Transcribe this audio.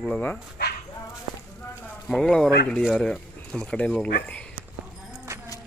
தான் மங்களவரம் சொல்லியார் நம்ம கடையனூரில்.